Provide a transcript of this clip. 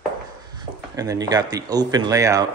And then you got the open layout.